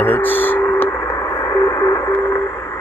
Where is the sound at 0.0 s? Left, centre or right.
Left.